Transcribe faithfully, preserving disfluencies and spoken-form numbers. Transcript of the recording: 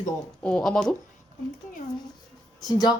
너. 어, 아마도? 깜짝이야. 진짜?